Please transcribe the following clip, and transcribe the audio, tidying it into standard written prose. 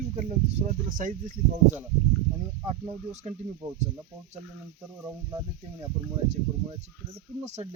केलं, सुरुवातीला साईज दिसली, पाऊस झाला आणि 8-9 दिवस कंटिन्यू पाऊस चालला. पाऊस चालल्यानंतर राऊंडला आले, ते म्हणे आपण मुळ्या चेक करू. मुळ्या चेक केलं तर पूर्ण सडले.